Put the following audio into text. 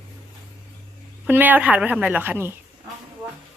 คุณแม่เอาถาดมาทำอะไรเหรอคะนี่ เอาวะ